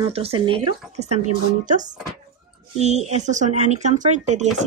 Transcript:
Otros en negro, que están bien bonitos. Y estos son Annie Comfort de 10.